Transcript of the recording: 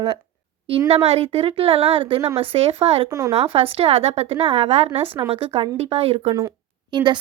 இந்த மாதிரி திருட்டுலலாம் இருந்து நம்ம சேஃபாக இருக்கணும்னா ஃபஸ்ட்டு அதை பற்றின அவேர்னஸ் நமக்கு கண்டிப்பாக இருக்கணும். இந்த.